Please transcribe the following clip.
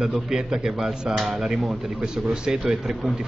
Doppietta che valsa la rimonta di questo Grosseto e 3 punti.